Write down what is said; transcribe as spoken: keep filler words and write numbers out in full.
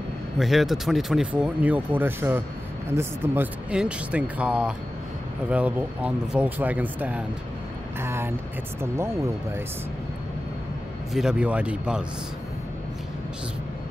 We're here at the twenty twenty-four New York Auto Show, and this is the most interesting car available on the Volkswagen stand, and it's the long wheelbase V W I D Buzz, which is